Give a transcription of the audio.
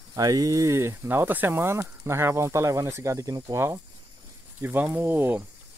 Aí na outra semana nós já vamos estar levando esse gado aqui no curral e vamos.